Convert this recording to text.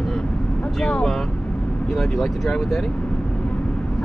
Eli, do you like to drive with Daddy?